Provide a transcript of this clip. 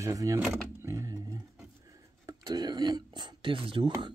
Protože v něm furt je vzduch.